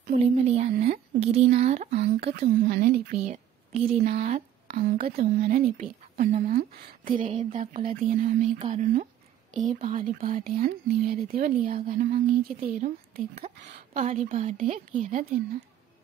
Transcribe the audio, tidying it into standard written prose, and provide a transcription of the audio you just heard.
මුලින්ම ලියන්න ගිරිනාර් අංක 3 වන ලිපිය. ගිරිනාර් අංක 3 වන ලිපිය. ඔන්න මං තිරයේ දක්වලා තියෙනවා මේ කරුණු. ඒ පාලි පාඨයන් නිවැරදිව ලියා ගන්න. මං ඒකේ තේරුමත් එක්ක පාලි පාඨය කියලා දෙන්නම්.